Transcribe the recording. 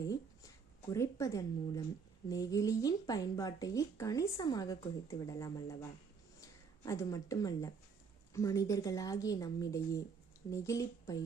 குறைப்பதன் மூலம் நெகிழியின் பயன்பாட்டையே கணிசமாக குறைத்து விடலாம் அல்லவா? அது மட்டுமல்ல, மனிதர்களாகிய நம்மிடையே நெகிழிப்பை.